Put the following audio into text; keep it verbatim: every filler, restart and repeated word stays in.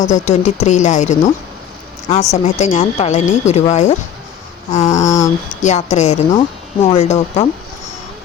അത് ട്വൻറ്റി ത്രീയിലായിരുന്നു. ആ സമയത്ത് ഞാൻ പളനി ഗുരുവായൂർ യാത്രയായിരുന്നു മോളുടെ ഒപ്പം.